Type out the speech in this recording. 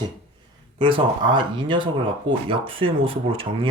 그래서 이 녀석을 갖고 역수의 모습으로 정리.